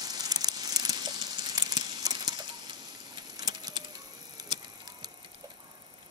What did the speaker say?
(no speech)